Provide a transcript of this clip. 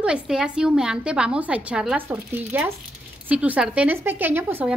Cuando esté así humeante, vamos a echar las tortillas. Si tu sartén es pequeño, pues obviamente.